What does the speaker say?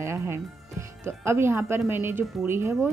है। तो अब यहाँ पर मैंने जो पूड़ी है वो